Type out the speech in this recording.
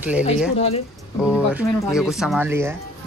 ले ली है और ये कुछ सामान लिया है।